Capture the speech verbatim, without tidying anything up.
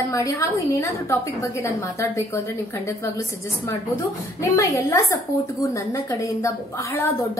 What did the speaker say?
ಮಾಡಿ. ಹಾಗೂ ಇನ್ನೇನಾದ್ರೂ ಟಾಪಿಕ್ ಬಗ್ಗೆ ನಾನು ಮಾತಾಡ್ಬೇಕು ಅಂದ್ರೆ ನೀವು ಖಂಡಿತವಾಗ್ಲೂ ಸಜೆಸ್ಟ್ ಮಾಡಬಹುದು. ನಿಮ್ಮ ಎಲ್ಲಾ ಸಪೋರ್ಟ್ಗೂ ನನ್ನ ಕಡೆಯಿಂದ ಬಹಳ ದೊಡ್ಡ.